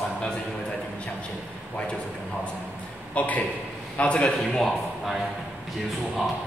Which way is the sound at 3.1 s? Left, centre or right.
Left.